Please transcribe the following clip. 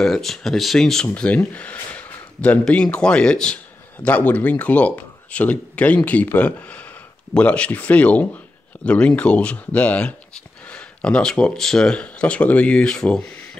And had seen something, then being quiet, that would wrinkle up. So the gamekeeper would actually feel the wrinkles there, and that's what they were used for.